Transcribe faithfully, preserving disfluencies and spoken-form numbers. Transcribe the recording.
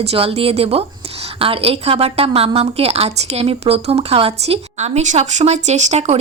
জল দিয়ে দেব। আর এই খাবারটা মাম্মামকে আজকে আমি প্রথম খাওয়াচ্ছি। আমি সবসময় চেষ্টা করি।